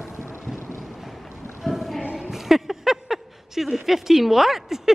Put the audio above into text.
She's like, 15 what?